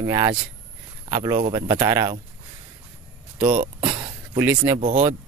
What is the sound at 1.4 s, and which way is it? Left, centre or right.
Speech, centre.